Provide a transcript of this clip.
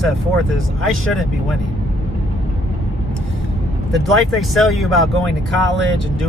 Set forth is I shouldn't be winning. The life they sell you about going to college and doing